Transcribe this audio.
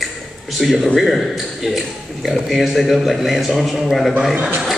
Pursue your career? Yeah. You got a pants leg up like Lance Armstrong riding a bike?